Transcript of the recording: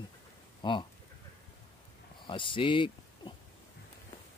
Oh. Asik.